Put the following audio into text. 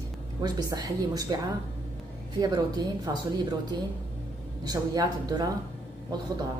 وجبة صحية مشبعة فيها بروتين، فاصوليا بروتين، نشويات الذرة والخضار.